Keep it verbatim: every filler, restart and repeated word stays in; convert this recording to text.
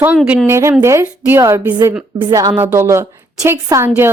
Son günlerimdir diyor bize, bize Anadolu. Çek sancağı.